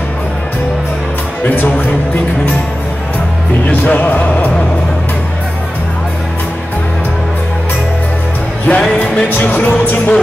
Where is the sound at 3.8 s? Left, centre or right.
Left.